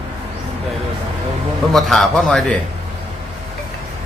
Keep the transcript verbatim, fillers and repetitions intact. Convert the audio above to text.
ได้เลย เพิ่นมาถ่าพ่อหน่อยดิ